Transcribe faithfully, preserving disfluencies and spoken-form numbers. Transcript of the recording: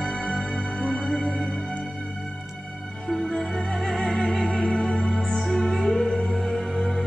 The way he makes me.